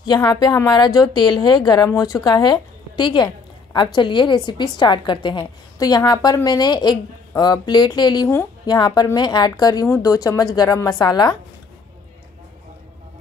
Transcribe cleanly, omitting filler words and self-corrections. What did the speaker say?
यहाँ पे हमारा जो तेल है गरम हो चुका है, ठीक है। अब चलिए रेसिपी स्टार्ट करते हैं। तो यहाँ पर मैंने एक प्लेट ले ली हूँ। यहाँ पर मैं ऐड कर रही हूँ 2 चम्मच गरम मसाला।